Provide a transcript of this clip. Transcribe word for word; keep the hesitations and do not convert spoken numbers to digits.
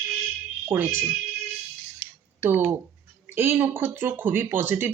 করেছে। তো এই নক্ষত্র খুবই পজিটিভ।